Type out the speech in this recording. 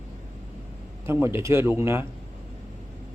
ทั้งหมดอย่าเชื่อลุงนะ